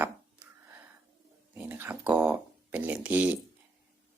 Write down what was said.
นี่นะครับก็เป็นเหรียญที่